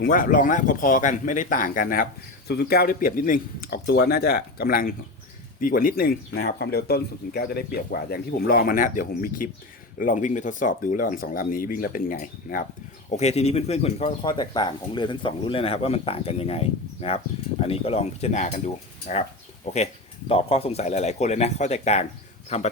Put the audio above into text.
ผมว่าลองแล้วพอๆกันไม่ได้ต่างกันนะครับ 009 ได้เปรียบนิดนึง ออกตัวน่าจะกำลัง ดีกว่านิดนึงนะครับ ความเร็วต้น 009 จะได้เปรียบกว่าอย่างที่ผมลองมานะครับ เดี๋ยวผมมีคลิปลองวิ่งไปทดสอบดูระหว่างสองลำนี้วิ่งแล้วเป็นไงนะครับ โอเค ทีนี้เพื่อนๆคนข้อแตกต่างของเรือทั้งสองรุ่นเลยนะครับ ว่ามันต่างกันยังไงนะครับ อันนี้ก็ลองพิจารณากันดูนะครับ โอเค ตอบข้อสงสัยหลายๆคนเลยนะ ข้อแตกต่างทำ